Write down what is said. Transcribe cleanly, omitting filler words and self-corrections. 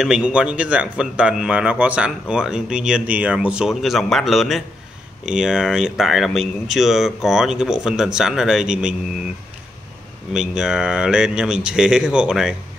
Mình cũng có những cái dạng phân tần mà nó có sẵn, đúng không ạ? Nhưng tuy nhiên thì một số những cái dòng bát lớn ấy thì hiện tại là mình cũng chưa có những cái bộ phân tần sẵn ở đây, thì mình lên nha, mình chế cái bộ này.